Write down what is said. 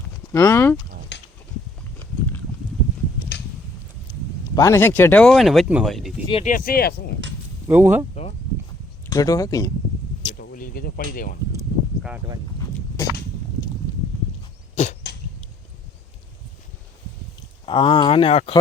હા, પાને શેક ચઢાવો હોય ને વચમાં હોય દીધી. શેઠે છે શું? એવું હે? તો? ચઢો હે કઈ? એ તો ઓલી કીધું પડી દેવાનું કાઢવાની. આ આને આ.